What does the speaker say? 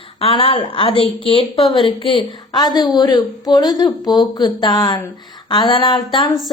ஆனால் அதை கேட்பவருக்கு அது ஒரு பொழுதுபோக்குத்தான். அதனால் தான்.